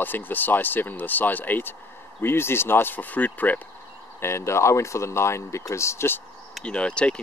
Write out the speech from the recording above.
I think the size 7 and the size 8. We use these knives for fruit prep, and I went for the 9 because just, you know, taking